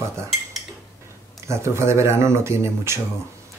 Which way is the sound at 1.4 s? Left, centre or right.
Right.